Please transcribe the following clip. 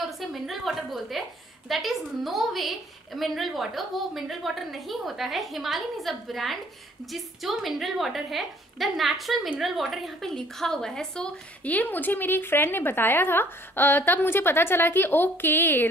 और उसे mineral water बोलते हैं। That is no way mineral water, वो मिनरल वाटर नहीं होता है। Himalayan is a brand जो मिनरल वाटर है, the natural mineral water यहाँ पे लिखा हुआ है। सो ये मुझे मेरी एक फ्रेंड ने बताया था, तब मुझे पता चला कि ओके।